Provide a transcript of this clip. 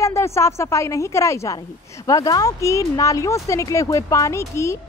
अंदर साफ सफाई नहीं कराई जा रही। वह गांव की नालियों से निकले हुए पानी की।